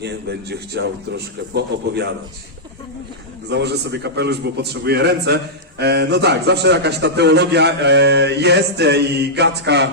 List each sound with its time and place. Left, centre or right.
0.0 s a man's voice: right
3.5 s a man's voice: right